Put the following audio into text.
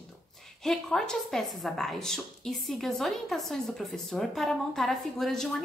Recorte as peças abaixo e siga as orientações do professor para montar a figura de um animal.